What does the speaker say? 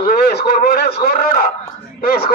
Score board, score road.